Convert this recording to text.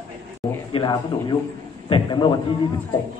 กีฬาผู้สูงอายุเสร็จไปเมื่อวันที่ 26